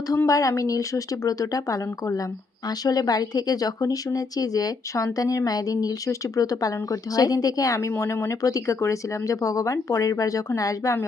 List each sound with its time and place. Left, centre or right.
0.3 s speech: left
2.6 s speech: left
6.1 s speech: left